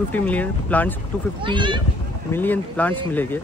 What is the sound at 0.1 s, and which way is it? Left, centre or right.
Speech, centre.